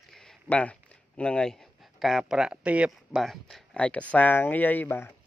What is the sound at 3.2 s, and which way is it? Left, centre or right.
Speech, centre.